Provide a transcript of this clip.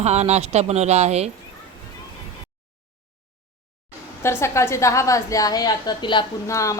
हा नाश्ता बनवला आहे. तर सकाळचे 10 वाजले आहे. आता तिला पुन्हा.